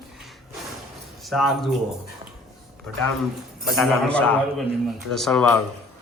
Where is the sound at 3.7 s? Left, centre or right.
Centre.